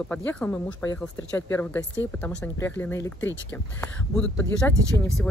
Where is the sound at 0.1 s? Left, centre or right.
Centre.